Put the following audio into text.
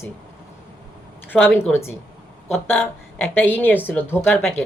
Soybean করেছি। কর্তা একটা নিয়ে এসেছিলো ধোকার প্যাকেট।